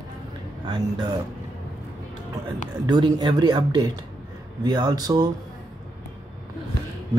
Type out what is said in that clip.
And during every update we also